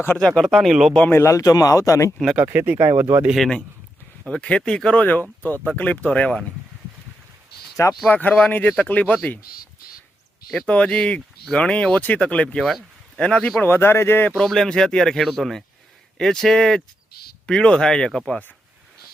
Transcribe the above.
ખર્ચા કરતા નહીં, લોભામણી લાલચોમાં આવતા નહીં, નકર ખેતી કાંઈ વધવા દે નહીં. હવે ખેતી કરો છો તો તકલીફ તો રહેવાની. ચાપવા ખરવાની જે તકલીફ હતી એ તો હજી ઘણી ઓછી તકલીફ કહેવાય. એનાથી પણ વધારે જે પ્રોબ્લેમ છે અત્યારે ખેડૂતોને એ છે પીળો થાય છે કપાસ.